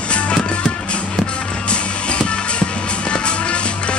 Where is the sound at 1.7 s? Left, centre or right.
Left.